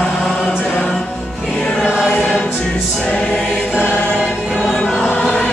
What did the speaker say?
Down, here I am to say that you're mine.